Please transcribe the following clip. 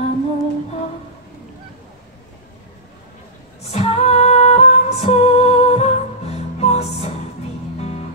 몰라. 사랑스런 모습이.